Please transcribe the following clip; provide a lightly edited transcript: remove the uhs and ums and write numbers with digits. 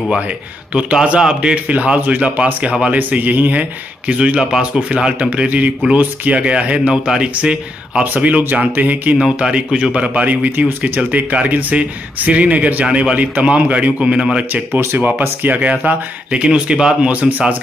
हुआ है। तो ताज़ा अपडेट फिलहाल जोजिला पास के हवाले से यही है कि जोजिला पास को फिलहाल टेम्परेरी क्लोज किया गया है 9 तारीख से। आप सभी लोग जानते हैं कि 9 तारीख को जो बर्फबारी हुई थी उसके चलते कारगिल से श्रीनगर जाने वाली तमाम गाड़ियों को मीनामर्ग चेक पोस्ट से वापस किया गया था, लेकिन उसके बाद मौसम।